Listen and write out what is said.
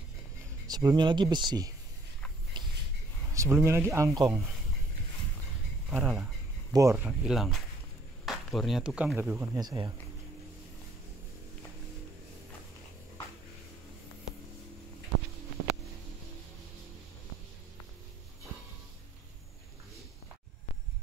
Sebelumnya lagi besi. Sebelumnya lagi angkong. Parah lah. Bor hilang. Bornya tukang tapi bukannya saya.